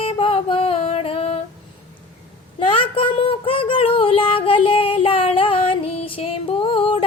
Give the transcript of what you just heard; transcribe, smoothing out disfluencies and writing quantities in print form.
बोबड. नाक मुख गळू लागले लाळ आणि शेंबूड.